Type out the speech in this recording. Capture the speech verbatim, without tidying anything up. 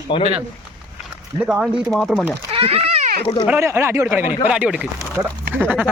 ഇന്നെ കാണ്ടിട്ട് മാത്രം വന്നാ. എടാ, ഒരു ഒരു അടി കൊടുക്കണം ഇവന്, ഒരു അടി കൊടുക്ക്.